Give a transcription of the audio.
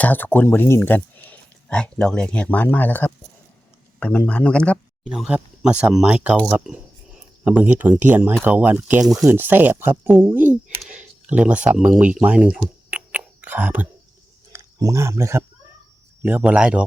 สาวสกลบ่ได้ยินกัน ไป ดอกแรกแหกหมานมาแล้วครับ ไปมันๆ นำกันครับ พี่น้องครับ มาซ้ำไม้เก่าครับ มาเบิ่งเห็ดเผิ้งเทียนไม้เก่า วานแกงเมื่อคืนแซ่บครับ โอ้ย ก็เลยมาซ้ำเบิ่งอีกไม้หนึ่งพุ้น ขาเพิ่นงามเลยครับ เหลือบ่หลายดอก